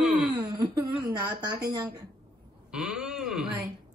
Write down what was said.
Naatake niya. Ay.